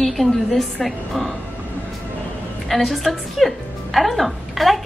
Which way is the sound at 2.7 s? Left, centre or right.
Centre.